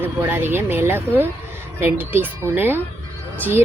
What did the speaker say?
போடாதீங்க. மிளகு 2 டீஸ்பூனு, ஜீரகம்.